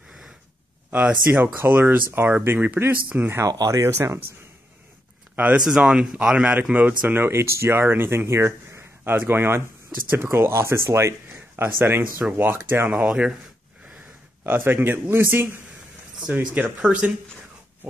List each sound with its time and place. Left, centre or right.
1.2 s speech: right
3.4 s speech: right
3.8 s speech: right
5.3 s speech: right
5.7 s speech: centre
7.2 s speech: right
9.1 s speech: right
12.9 s speech: centre
14.4 s speech: right
16.3 s speech: right